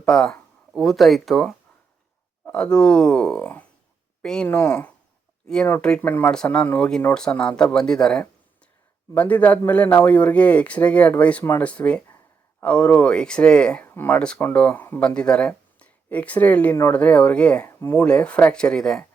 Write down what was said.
ಸ್ವಲ್ಪ ಊತ ಇತ್ತು, ಅದು ಪೇಯ್ನು, ಏನೋ ಟ್ರೀಟ್ಮೆಂಟ್ ಮಾಡ್ಸೋಣ, ಹೋಗಿ ನೋಡ್ಸೋಣ ಅಂತ ಬಂದಿದ್ದಾರೆ. ಬಂದಿದ್ದಾದಮೇಲೆ ನಾವು ಇವರಿಗೆ ಎಕ್ಸ್ರೇಗೆ ಅಡ್ವೈಸ್ ಮಾಡಿಸ್ದ್ವಿ. ಅವರು ಎಕ್ಸ್ರೇ ಮಾಡಿಸ್ಕೊಂಡು ಬಂದಿದ್ದಾರೆ. ಎಕ್ಸ್ರೇಯಲ್ಲಿ ನೋಡಿದ್ರೆ ಅವ್ರಿಗೆ ಮೂಳೆ ಫ್ರ್ಯಾಕ್ಚರ್ ಇದೆ.